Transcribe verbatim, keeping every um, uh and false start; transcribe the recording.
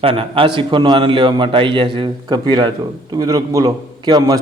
અને આ શ્રીફળનો આનંદ લેવા માટે આવી જાય છે કપિરાજો. તો મિત્રો, બોલો, કેવા મસ્ત.